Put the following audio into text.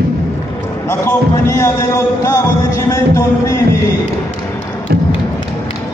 La compagnia dell'ottavo Reggimento Alpini.